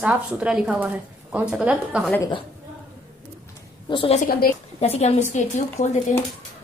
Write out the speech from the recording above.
साफ सुथरा लिखा हुआ है कौन सा कलर कहाँ लगेगा। दोस्तों जैसे कि हम इसके ट्यूब खोल देते हैं।